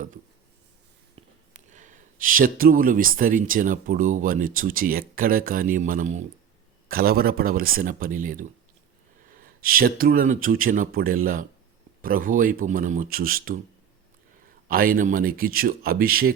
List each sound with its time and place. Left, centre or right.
1.2 s a sound: right
1.5 s speech: right
14.7 s speech: right